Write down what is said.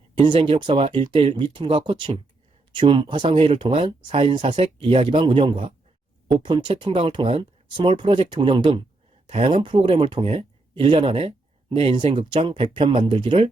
인생기록사와 1대1 미팅과 코칭, 줌 화상회의를 통한 4인 4색 이야기방 운영과 오픈 채팅방을 통한 스몰 프로젝트 운영 등 다양한 프로그램을 통해 1년 안에 내 인생극장 100편 만들기를